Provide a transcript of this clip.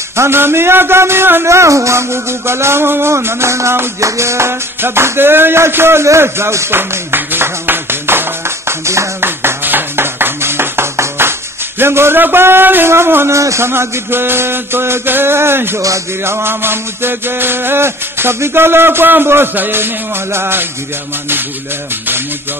Ana miaka mihandahu wangu kukala momo nanena ujerye. Kapite ya shole za utoni hangu kama zenda. Ambina vizahenda kama na toto. Lengo ra kweli mamone k'ana kit'u toeke nsho Agiriama mamutseke. Kavikala kwamboza ye ni Mola, Giriama ni bule munda mutswa.